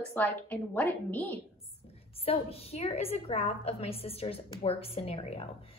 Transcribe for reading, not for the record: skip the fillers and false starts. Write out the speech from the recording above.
Looks like and what it means. So here is a graph of my sister's work scenario.